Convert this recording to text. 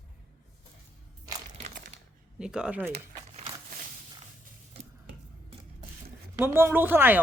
นี่ก็อร่อย มะม่วงลูกเท่าไหร่หรอ?